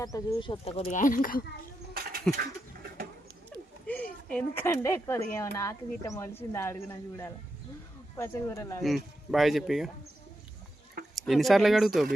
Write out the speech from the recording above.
అట్లా చూసి వస్తా కొద్దిగా ఆయనకు, ఎందుకంటే కొద్దిగా ఏమో నాకు గిట్ట మొలిచింది అడుగున చూడాలి పచ్చకూరలాగా. బాయ్ చెప్పి ఇక. ఎన్నిసార్లు కడుగుతావు?